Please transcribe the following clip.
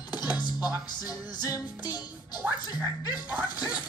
This box is empty. What's it? This box is